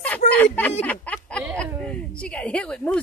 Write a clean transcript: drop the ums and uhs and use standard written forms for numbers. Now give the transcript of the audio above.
She got hit with moose.